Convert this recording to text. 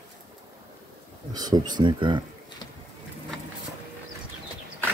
Собственника.